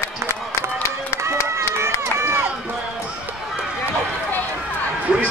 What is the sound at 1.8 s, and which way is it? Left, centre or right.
Run, right.